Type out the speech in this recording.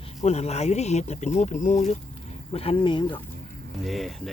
พุ่นน่ะหลายอยู่ที่เห็ดน่ะเป็นหมู่เป็นหมู่อยู่ มาทันแมงดอก นี่ได้